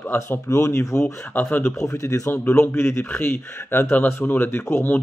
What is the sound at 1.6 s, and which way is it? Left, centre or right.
Speech, left.